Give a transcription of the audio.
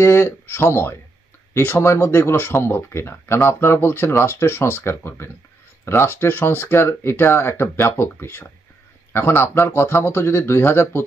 সময়, এই সময়ের মধ্যে এগুলো সম্ভব কিনা? কেন আপনারা বলছেন রাষ্ট্রের সংস্কার করবেন, রাষ্ট্রের সংস্কার এটা একটা ব্যাপক বিষয়। এখন আপনার কথা মতো যদি 2025